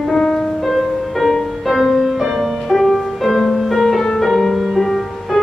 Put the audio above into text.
(no speech)